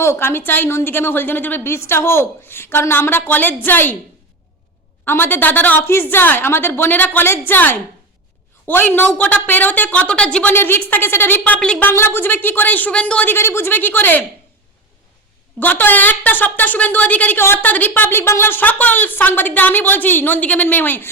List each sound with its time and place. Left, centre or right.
0.0 s a woman's voice: left
1.6 s a woman's voice: left
5.0 s a woman's voice: left
5.8 s a woman's voice: left; by 10.5 s centre
10.5 s a woman's voice: left
11.8 s a woman's voice: left; by 13.2 s centre
13.2 s a woman's voice: left
15.6 s a woman's voice: left
17.3 s a woman's voice: left